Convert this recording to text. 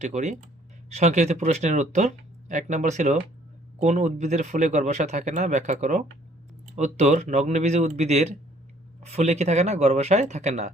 করি। সংক্ষিপ্ত প্রশ্নের উত্তর। 1 নম্বর ছিল, কোন উদ্ভিদের ফুলে গর্ভাশয় থাকে না, ব্যাখ্যা করো। উত্তর, নগ্নবীজী উদ্ভিদের ফুলে কি থাকে না? গর্ভাশয় থাকে না।